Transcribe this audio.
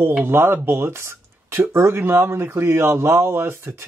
A lot of bullets to ergonomically allow us to